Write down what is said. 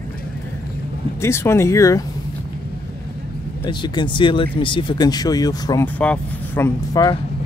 This one here, as you can see, let me see if I can show you from far.